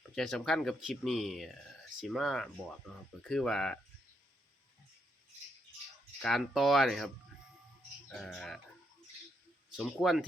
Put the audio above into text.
ปัจจัยสำคัญกับคลิปนี้สิมาบอกนะครับก็คือว่า การต่อเนี่ยครับ สมควร